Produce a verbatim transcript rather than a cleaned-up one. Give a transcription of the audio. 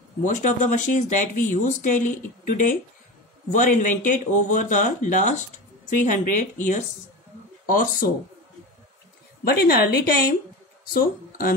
Most of the machines that we use daily today were invented over the last three hundred years or so. But in early time, so uh,